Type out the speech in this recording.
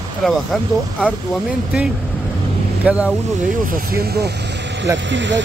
Trabajando arduamente, cada uno de ellos haciendo la actividad.